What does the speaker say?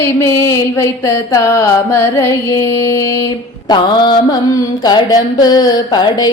மேல் வைத்த தாமரையே. தாமம் கடம்பு படை.